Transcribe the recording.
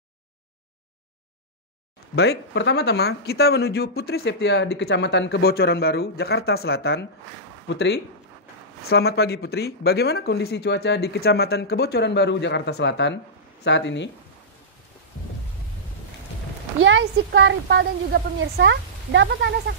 Baik, pertama-tama kita menuju Putri Septia di Kecamatan Kebayoran Baru, Jakarta Selatan. Putri, selamat pagi Putri. Bagaimana kondisi cuaca di Kecamatan Kebayoran Baru, Jakarta Selatan saat ini? Ya, Istiqlal, Ripal dan juga pemirsa, dapat Anda saksikan.